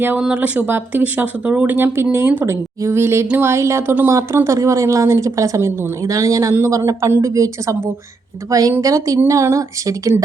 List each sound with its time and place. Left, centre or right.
0.2 s speech: centre
2.5 s speech: right
6.5 s speech: right